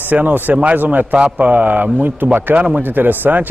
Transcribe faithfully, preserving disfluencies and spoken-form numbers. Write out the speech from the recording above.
Esse ano ser mais uma etapa muito bacana, muito interessante.